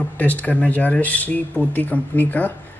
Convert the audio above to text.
Test करने जा रहे हैं श्री पोती कंपनी का।